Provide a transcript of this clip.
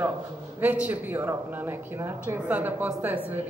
Rob. Već je bio rob na neki način, sada postaje sve